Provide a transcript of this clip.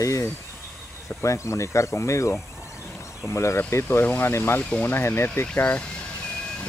Ahí se pueden comunicar conmigo. Como les repito, es un animal con una genética.